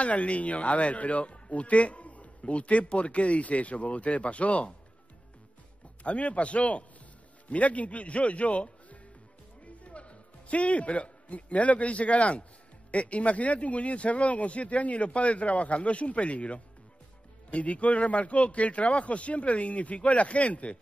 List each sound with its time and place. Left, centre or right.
0.0 s speech: left
6.0 s a man's voice: left